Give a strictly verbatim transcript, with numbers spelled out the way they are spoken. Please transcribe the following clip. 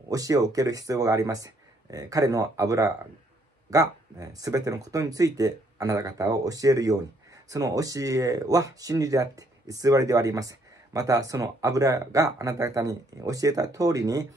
教えを受ける必要がありません。彼の油がすべてのことについてあなた方を教えるように、その教えは真理であって偽りではありません。また、その油があなた方に教えた通りに。